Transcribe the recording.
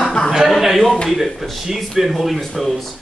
Now you won't believe it, but she's been holding this pose.